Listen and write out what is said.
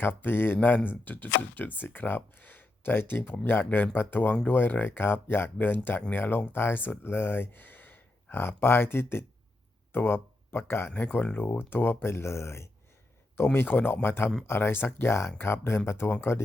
ครับพี่นั่นจุดๆๆสิครับ ใจจริงผมอยากเดินประท้วงด้วยเลยครับ อยากเดินจากเหนือลงใต้สุดเลย หาป้ายที่ติดตัวประกาศให้คนรู้ทั่วไปเลย ต้องมีคนออกมาทำอะไรสักอย่างครับ เดินประท้วงก็ดี